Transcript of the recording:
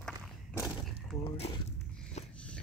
Of course.